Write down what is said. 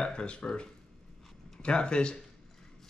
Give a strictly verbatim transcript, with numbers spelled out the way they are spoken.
Catfish first. Catfish.